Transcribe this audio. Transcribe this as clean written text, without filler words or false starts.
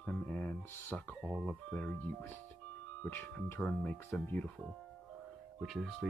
them and suck all of their youth, which in turn makes them beautiful, which is the